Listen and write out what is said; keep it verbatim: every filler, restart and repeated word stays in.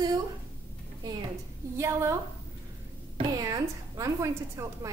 Blue and yellow, and I'm going to tilt my